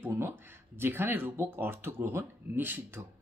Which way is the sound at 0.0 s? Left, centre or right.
Right.